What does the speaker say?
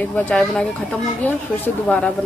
एक बार चाय बना के ख़त्म हो गया, फिर से दोबारा बना।